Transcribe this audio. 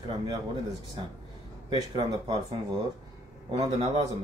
Qram yağ vur, necə ki sən. 5 qram da parfum vur. Ona da nə lazımdır?